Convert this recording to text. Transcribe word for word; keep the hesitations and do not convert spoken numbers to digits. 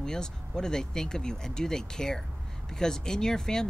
Wheels, what do they think of you, and do they care? Because in your family,